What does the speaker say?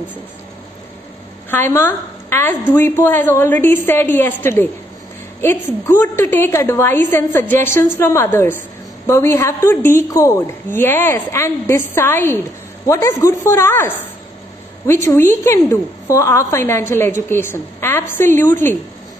Haima, as Dwipo has already said yesterday, it's good to take advice and suggestions from others, but we have to decode, yes, and decide what is good for us, which we can do for our financial education. Absolutely.